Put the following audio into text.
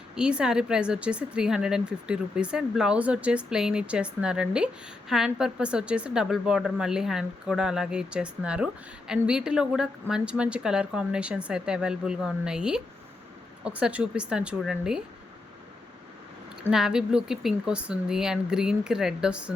ఈ శారీ ప్రైస్ వచ్చేసి 350 rupees. And blouse వచ్చేసి ప్లెయిన్ ఇచ్చేస్తున్నారండి. హ్యాండ్ పర్పస్ వచ్చేసి డబుల్ బార్డర్, మళ్ళీ హ్యాండ్ కూడా అలాగే ఇచ్చేస్తున్నారు. అండ్ వీటిలో కూడా మంచి మంచి కలర్ కాంబినేషన్స్ అయితే అవైలబుల్గా ఉన్నాయి. ఒకసారి చూపిస్తాను చూడండి. నావీ బ్లూకి పింక్ వస్తుంది అండ్ గ్రీన్కి రెడ్ వస్తుంది.